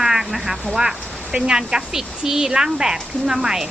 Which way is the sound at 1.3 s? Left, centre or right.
Right.